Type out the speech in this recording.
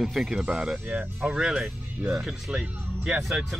Been thinking about it. Yeah. Oh, really? Yeah. Couldn't sleep. Yeah, so